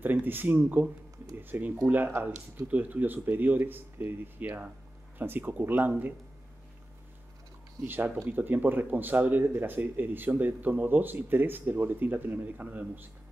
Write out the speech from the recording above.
35 se vincula al Instituto de Estudios Superiores que dirigía Francisco Curlangue, y ya al poquito tiempo es responsable de la edición del tomo 2 y 3 del Boletín Latinoamericano de Música.